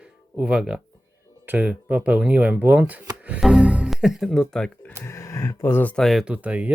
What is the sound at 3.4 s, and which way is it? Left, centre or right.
Music, centre.